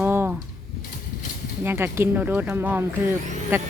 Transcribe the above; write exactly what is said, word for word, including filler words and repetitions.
ยังก็กินโดดๆออมๆคือแต่